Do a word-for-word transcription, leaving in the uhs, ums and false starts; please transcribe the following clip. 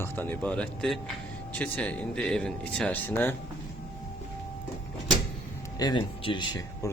Otaqdan ibarətdir. Keçək indi evin içərisinə. Evin girişi.